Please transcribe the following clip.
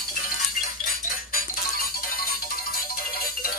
(no speech)